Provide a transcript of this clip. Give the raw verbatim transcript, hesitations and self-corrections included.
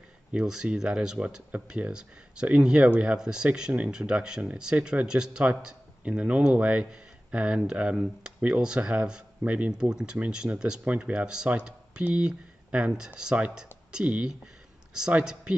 You'll see that is what appears. So in here we have the section, introduction, et cetera, just typed in the normal way. And um, we also have, maybe important to mention at this point, we have cite P and cite T. Cite P.